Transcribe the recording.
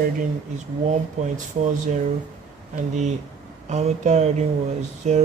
Reading is 1.40 and the ammeter reading was 0.